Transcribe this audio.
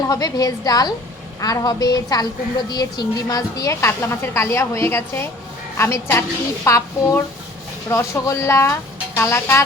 হবে ভেজ ডাল, আর হবে চাল কুমড়ো দিয়ে চিংড়ি মাছ দিয়ে কাতলা মাছের কালিয়া হয়ে গেছে, আমের চাটনি, পাঁপড়, রসগোল্লা, কালাকাদ।